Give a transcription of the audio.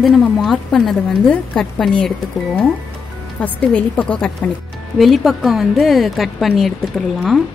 நம்ம மார்க் பண்ணதை வந்து கட் பண்ணி எடுத்துக்குவோம். ஃபஸ்ட்டு வெளிப்பக்கம் கட் பண்ணி வெளிப்பக்கம் வந்து கட் பண்ணி எடுத்துக்கலாம்.